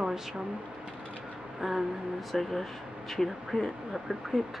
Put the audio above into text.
Nordstrom, and it's like a cheetah print, leopard print.